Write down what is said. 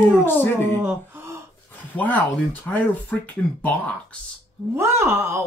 York City. Wow, the entire freaking box. Wow.